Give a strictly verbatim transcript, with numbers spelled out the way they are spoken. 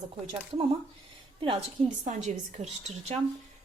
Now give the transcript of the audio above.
Koyacaktım ama birazcık Hindistan cevizi karıştıracağım.